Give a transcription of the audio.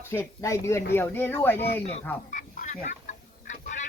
เสร็จได้เดือนเดียวนี่รวยแดงเนี่ยเขาเนี่ย